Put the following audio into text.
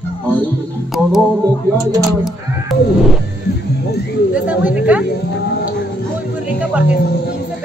Está muy rica, muy muy rica porque son 15.